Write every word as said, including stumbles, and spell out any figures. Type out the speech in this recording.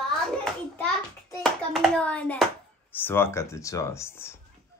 I takte i kamione. Svaka ti čast.